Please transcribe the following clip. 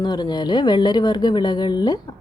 എന്ന് പറഞ്ഞാൽ വെള്ളരി വർഗ്ഗ വിളകളിൽ.